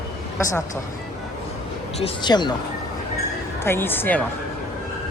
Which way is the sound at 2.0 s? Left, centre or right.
Centre.